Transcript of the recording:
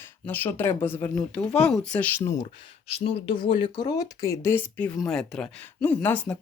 На що треба звернути увагу, це шнур. Шнур доволі короткий, десь пів метра. Ну, в нас на